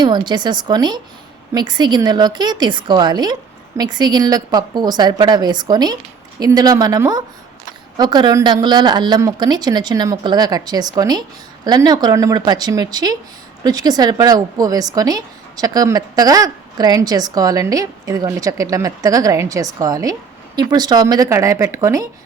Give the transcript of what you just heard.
వంచేసేసుకొని mixie గిన్నెలోకి తీసుకోవాలి. Mixie గిన్నెలోకి పప్పు సరిపడా వేసుకొని ఇందులో మనము ఒక 2 అంగుళాల అల్లం ముక్కని చిన్న చిన్న ముక్కలుగా కట్ చేసుకొని, అలానే ఒక 2-3 పచ్చిమిర్చి, రుచికి సరిపడా ఉప్పు వేసుకొని చక్కగా మెత్తగా గ్రైండ్ చేసుకోవాలండి. ఇదిగోండి, చక్కగా ఇట్లా మెత్తగా గ్రైండ్ చేసుకోవాలి. ఇప్పుడు స్టవ్ మీద కడాయి పెట్టుకొని